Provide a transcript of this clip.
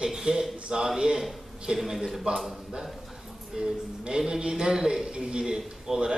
Tekke, zaviye kelimeleri bağlamında Mevlevilerle ilgili olarak.